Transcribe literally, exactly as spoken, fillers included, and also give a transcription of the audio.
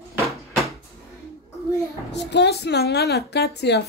Scones na nga na kati ya.